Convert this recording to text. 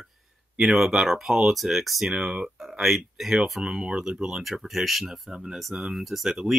you know, about our politics. You know, I hail from a more liberal interpretation of feminism, to say the